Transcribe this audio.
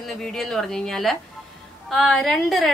Video എന്ന് പറഞ്ഞു കഴിഞ്ഞാൽ രണ്ട്.